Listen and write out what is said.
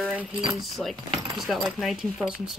And he's got like 19,000.